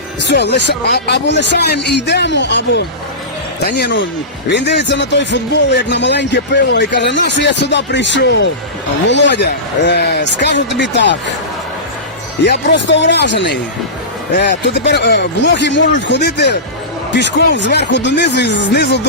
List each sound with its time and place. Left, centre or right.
0.3 s speech: left
12.5 s speech: left